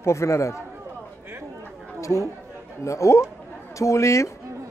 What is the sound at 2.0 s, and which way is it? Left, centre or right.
A man's voice, left.